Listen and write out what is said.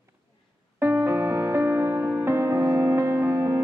(no speech)